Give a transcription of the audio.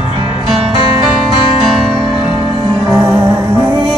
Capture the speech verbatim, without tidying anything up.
(no speech)